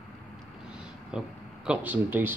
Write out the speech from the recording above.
I've got some decent